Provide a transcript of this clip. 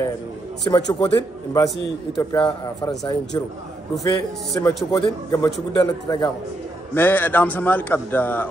Simachuu kootiin, imbaasii Itoophiyaa Faransaayiin jiru dhufee simachuu kootiin gammachuu guddaan natti dhaga'ama. Mee dhaamsa maal qabda?